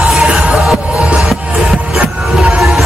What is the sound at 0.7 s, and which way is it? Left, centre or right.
Music, centre.